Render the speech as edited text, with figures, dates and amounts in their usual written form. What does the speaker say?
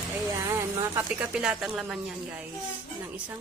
Ayan, mga kape-kape lahat ang laman yan, guys. Ng isang